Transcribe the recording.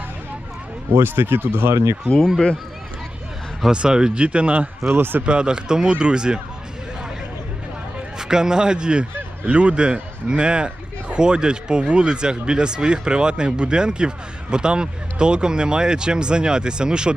Ось такі тут гарні клумби. Гасають діти на велосипедах. Тому, друзі, в Канаді люди не ходять по вулицях біля своїх приватних будинків, бо там толком немає чим зайнятися. Ну що,